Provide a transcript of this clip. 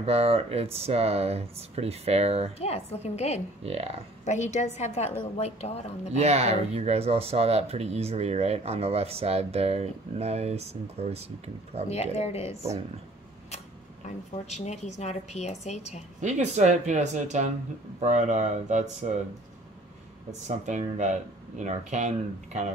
About it's pretty fair. Yeah, it's looking good. Yeah. But he does have that little white dot on the back there. Yeah, you guys all saw that pretty easily, right? On the left side there. Nice and close. You can probably get it. There it is. Boom. Unfortunate he's not a PSA 10. He can still hit PSA 10, but that's something that, you know, can kind of